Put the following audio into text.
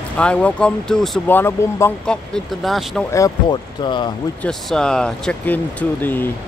Hi, welcome to Suvarnabhumi Bangkok International Airport. We just check into the